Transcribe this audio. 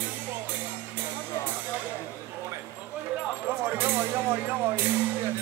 拢予你，拢予你，拢予你，拢予你。